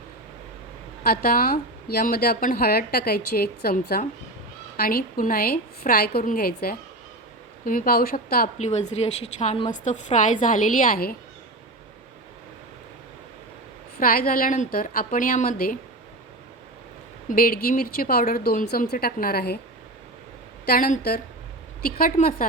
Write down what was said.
आता यामध्ये आपण हळद टाकायची 1 चमचा आणि पुन्हा हे फ्राय करून घ्यायचं आहे. तुम्ही पाहू शकता आपली वजरी अशी छान मस्त फ्राय झालेली आहे. फ्राय झाल्यानंतर आपण यामध्ये बेडगी मिरची पावडर 2 चमचे टाकणार आहे. त्यानंतर तिखट मसाला.